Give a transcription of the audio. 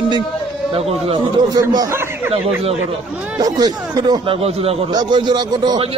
Suutoo feŋ baa. Dakoyi tuta koto. Dakoyi koto. Dakoyi tuta koto. Dakoyi tuta koto.